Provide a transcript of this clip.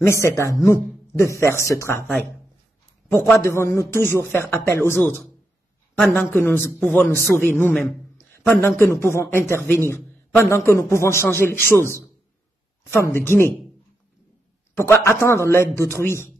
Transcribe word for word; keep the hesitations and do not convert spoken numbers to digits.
Mais c'est à nous de faire ce travail. Pourquoi devons-nous toujours faire appel aux autres pendant que nous pouvons nous sauver nous-mêmes, pendant que nous pouvons intervenir, pendant que nous pouvons changer les choses? Femmes de Guinée, pourquoi attendre l'aide d'autrui?